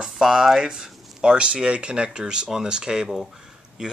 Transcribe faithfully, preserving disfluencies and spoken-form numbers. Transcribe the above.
Five R C A connectors on this cable. You